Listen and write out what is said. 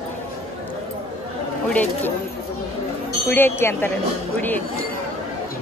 ಉಡಿ ಅಕ್ಕಿ, ಹುಡಿ ಅಕ್ಕಿ ಅಂತಾರೆ, ಉಡಿ ಅಕ್ಕಿ.